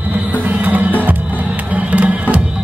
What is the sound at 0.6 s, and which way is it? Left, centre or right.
Music, right.